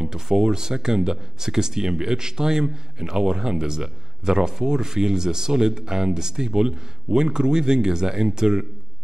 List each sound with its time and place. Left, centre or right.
0.0 s speech: right